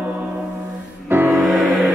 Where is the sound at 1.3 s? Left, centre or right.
Centre.